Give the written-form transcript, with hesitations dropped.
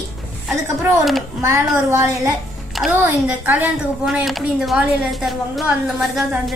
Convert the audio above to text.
அதுக்கப்புறம் ஒரு மேலே ஒரு வாழை இலை. அதுவும் இந்த கல்யாணத்துக்கு போனால் எப்படி இந்த வாழை இலை தருவாங்களோ அந்த மாதிரி தான் தந்து.